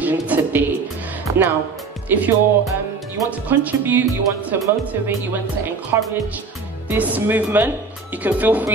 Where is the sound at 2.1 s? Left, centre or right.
Right.